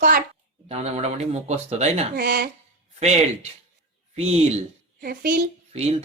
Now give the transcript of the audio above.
কট। এটা আমাদের মোটামুটি মুখস্থ, তাই না? হ্যাঁ। Felt, feel. হ্যাঁ, ফিল। ফিল।